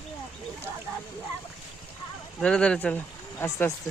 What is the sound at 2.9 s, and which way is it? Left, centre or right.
Speech, left.